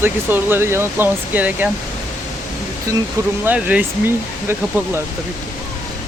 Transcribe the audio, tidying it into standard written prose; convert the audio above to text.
Buradaki soruları yanıtlaması gereken bütün kurumlar resmi ve kapalılar tabii ki.